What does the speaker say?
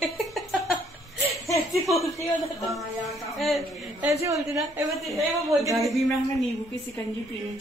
ऐसी बोलती हो ना, ऐसी बोलती ना, एक बार बोल। गर्मी में हमें नींबू की शिकंजी पीनी।